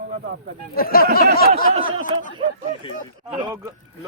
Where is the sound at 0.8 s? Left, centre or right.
Left.